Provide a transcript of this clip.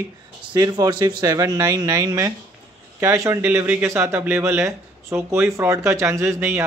सिर्फ और सिर्फ 799 में cash on delivery के साथ अवेलेबल है। सो कोई फ्रॉड का चांसेस नहीं।